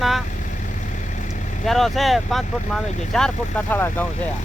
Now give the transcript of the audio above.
કેરો છે 5 ફૂટમાં આવી ગયો, 4 ફૂટ કઠાળા ઘઉં છે.